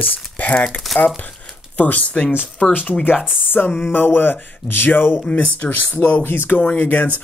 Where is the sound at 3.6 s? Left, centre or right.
Left.